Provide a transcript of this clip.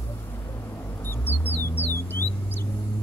(no speech)